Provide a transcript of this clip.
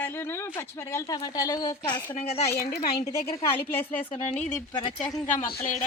పచ్చిమిరకాయలు టమాటాలు కాస్తున్నాం కదా, అయ్యండి. మా ఇంటి దగ్గర ఖాళీ ప్లేస్లో వేసుకున్నాండి. ఇది ప్రత్యేకంగా మొక్కలు వేయడానికి.